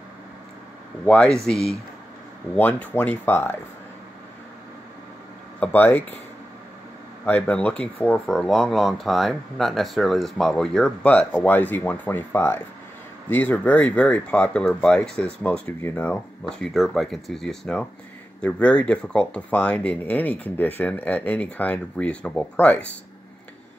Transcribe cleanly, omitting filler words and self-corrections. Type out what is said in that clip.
YZ125. A bike I've been looking for a long, long time. Not necessarily this model year, but a YZ125. These are very, very popular bikes, as most of you know, most of you dirt bike enthusiasts know. They're very difficult to find in any condition at any kind of reasonable price.